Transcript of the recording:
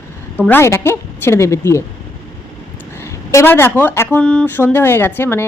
তোমরা এটাকে ছেড়ে দেবে দিয়ে। এবার দেখো এখন সন্ধে হয়ে গেছে, মানে।